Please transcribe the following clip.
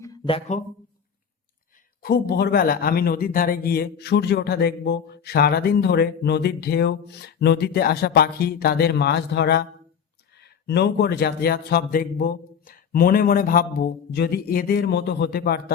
দেখো, খুব ভোরবেলা আমি নদীর ধারে গিয়ে সূর্য ওঠা দেখব। সারাদিন ধরে নদীর ঢেউ, নদীতে আসা পাখি, তাদের মাছ ধরা, নৌকোর যাতায়াত সব দেখব। মনে মনে ভাববো, যদি এদের মতো হতে পারতাম।